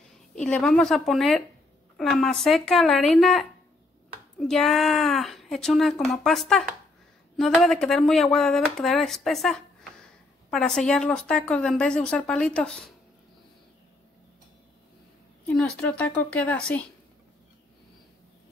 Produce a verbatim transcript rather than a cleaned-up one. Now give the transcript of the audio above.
Y le vamos a poner la maseca, la harina ya hecha una como pasta. No debe de quedar muy aguada, debe quedar espesa para sellar los tacos en vez de usar palitos. Y nuestro taco queda así.